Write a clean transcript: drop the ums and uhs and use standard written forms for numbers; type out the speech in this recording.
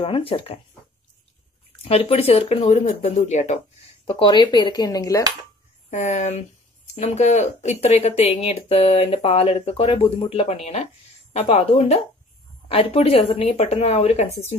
വേണം ചേർക്കാൻ. അരിപ്പൊടി ചേർക്കണമെന്ന് ഒരു നിർബന്ധമില്ല കേട്ടോ. ഇപ്പൊ കുറേ പേരൊക്കെ ഉണ്ടെങ്കിൽ നമുക്ക് ഇത്രയൊക്കെ തേങ്ങയെടുത്ത് അതിന്റെ പാലെടുത്ത് കുറെ ബുദ്ധിമുട്ടുള്ള പണിയാണ്. അപ്പൊ അതുകൊണ്ട് അരിപ്പൊടി ചേർത്തിട്ടുണ്ടെങ്കിൽ പെട്ടെന്ന് ആ ഒരു കൺസിസ്റ്റൻസി.